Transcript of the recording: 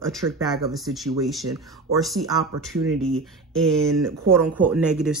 A trick bag of a situation, or see opportunity in quote unquote negative.